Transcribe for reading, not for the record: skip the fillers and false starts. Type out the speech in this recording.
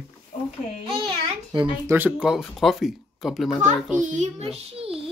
Okay. And there's a coffee, complimentary coffee machine.